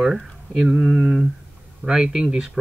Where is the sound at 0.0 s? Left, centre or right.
Centre.